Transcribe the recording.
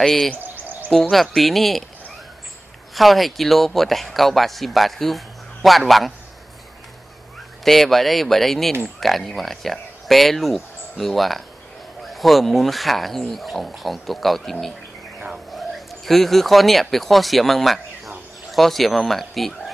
ไอ้ปลูกก็ปี๋นี้ข้าวได้กิโลปอได้ 9 บาท 10 บาท คือวาดหวัง แต่บ่ได้เน้นก๋านตี้ว่าจะแปรรูป หรือว่าเพิ่มมูลค่าหื้อของตั๋วเก่าตี้มี ครับ คือข้อเนี้ยเป๋นข้อเสียมากๆ ครับ ข้อเสียมากๆ ตี้